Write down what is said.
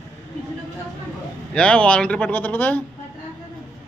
ఏ volunteer పట్టుకోతారు కదా.